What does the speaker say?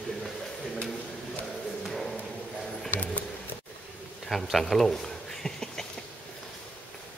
ชามสังคโลก